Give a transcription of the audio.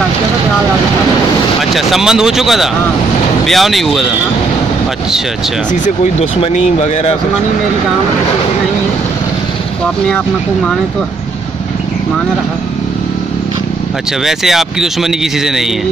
अच्छा, संबंध हो चुका था? हाँ। ब्याह नहीं हुआ था? अच्छा अच्छा। किसी से कोई दुश्मनी वगैरह? दुश्मनी मेरी गांव में किसी से नहीं है, तो अपने आप में को माने तो माने रहा। अच्छा, वैसे आपकी दुश्मनी किसी से नहीं है?